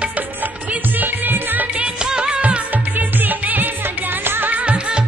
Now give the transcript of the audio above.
किसी ने ना देखा, किसी ने न जाना।